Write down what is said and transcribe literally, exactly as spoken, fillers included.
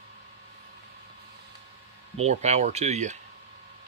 More power to you.